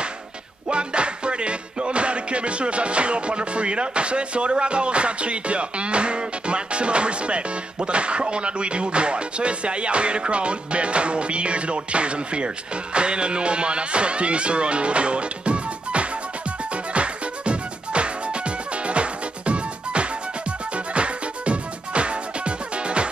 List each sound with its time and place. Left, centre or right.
0.7 s music: right
12.9 s speech: right
16.7 s music: right